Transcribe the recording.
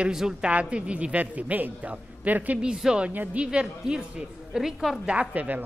Risultati di divertimento, perché bisogna divertirsi, ricordatevelo.